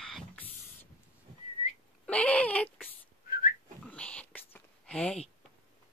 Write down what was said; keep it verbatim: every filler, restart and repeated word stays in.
Max. Max. Max. Hey.